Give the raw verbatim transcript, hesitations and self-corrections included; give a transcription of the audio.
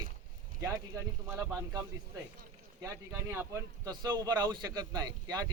ज्या ठिकाणी तुम्हाला बांधकाम दिसतंय त्या ठिकाणी आपण तसं उभं राहू शकत नाही. त्या.